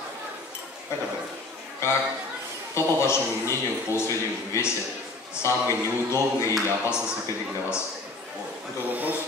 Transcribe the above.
Кто, по вашему мнению, в полусреднем весе самый неудобный или опасный соперник для вас? Вот, это вопрос.